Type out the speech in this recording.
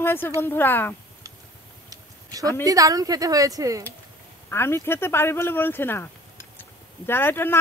হয়েছে বন্ধুরা, সত্যি দারুণ খেতে হয়েছে। আমি খেতে পারি বলে বলছি না, যারা এটা না।